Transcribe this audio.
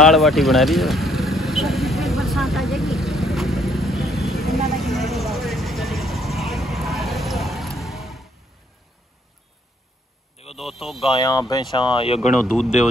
दाल बाटी बना रही है। बरसात आ जाएगी। देखो दोस्तों गाया भैंसा ये घणो दूध दे।